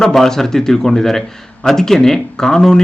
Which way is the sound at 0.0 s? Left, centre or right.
Centre.